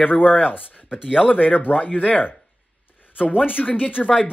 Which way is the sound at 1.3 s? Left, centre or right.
Left.